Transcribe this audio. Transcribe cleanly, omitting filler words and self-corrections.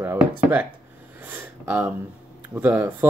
What I would expect. With a